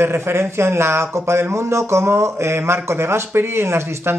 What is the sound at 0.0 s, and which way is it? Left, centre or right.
Speech, right.